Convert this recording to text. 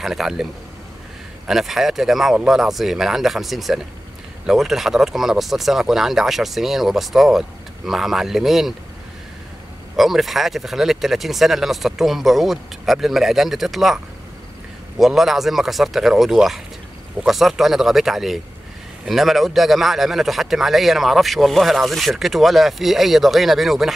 هنتعلمه. أنا في حياتي يا جماعة والله العظيم أنا عندي 50 سنة، لو قلت لحضراتكم أنا بصطاد سمك وأنا عندي 10 سنين وبصطاد مع معلمين، عمري في حياتي في خلال ال 30 سنة اللي أنا اصطادتهم بعود قبل ما العيدان دي تطلع، والله العظيم ما كسرت غير عود واحد، وكسرته أنا اتغبيت عليه. إنما العود ده يا جماعة الأمانة تحتم عليا، أنا ما أعرفش والله العظيم شركته ولا في اي ضغينه بيني وبين.